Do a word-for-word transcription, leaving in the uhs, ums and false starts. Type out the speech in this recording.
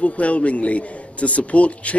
Overwhelmingly to support change.